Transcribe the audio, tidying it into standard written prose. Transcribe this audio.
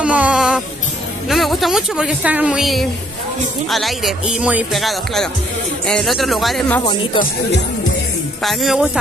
Como no me gusta mucho porque están muy al aire y muy pegados, claro. En el otro lugar es más bonito. Para mí me gusta.